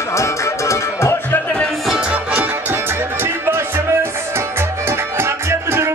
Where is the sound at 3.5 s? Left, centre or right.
Right.